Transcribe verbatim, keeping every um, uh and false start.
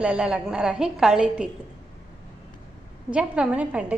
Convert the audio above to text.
आपल्याला लागणार आहे काळे तीळ. ज्याप्रमाणे पांढरे.